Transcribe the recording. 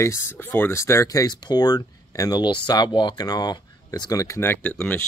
For the staircase poured and the little sidewalk and all that's going to connect it. Let me